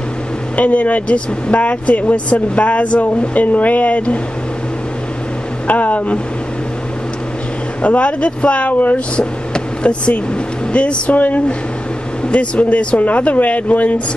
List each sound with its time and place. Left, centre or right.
0.6 s speech: left
5.7 s speech: left
7.8 s speech: left
8.9 s speech: left
11.1 s speech: left
12.3 s speech: left